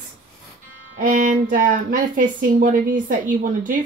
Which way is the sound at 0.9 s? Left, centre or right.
Right.